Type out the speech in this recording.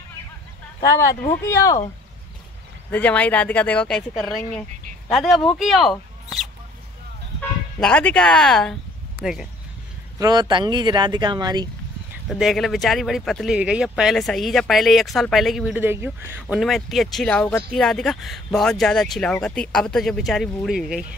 क्या बात, भूखी हो? तो जमाई राधिका देखो कैसे कर रही है। राधिका भूखी हो? राधिका देख रो तंगी जी राधिका हमारी। तो देख ले बेचारी बड़ी पतली हो गई अब, पहले सही जब पहले एक साल पहले की वीडियो देखी हो उनमें इतनी अच्छी लाओ करती राधिका, बहुत ज़्यादा अच्छी लाओ करती। अब तो जब बेचारी बूढ़ी हो गई।